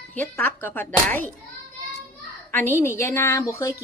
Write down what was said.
เฮ็ดตับก็ผัดได้ อันนี้นี่ยายนาบ่เคย